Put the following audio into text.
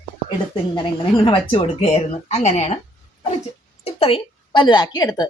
എടുത്ത് ഇങ്ങനെ ഇങ്ങനെ ഇങ്ങനെ വച്ചു കൊടുക്കുകയായിരുന്നു. അങ്ങനെയാണ് പറിച്ച് ഇത്രയും വലുതാക്കി എടുത്തത്.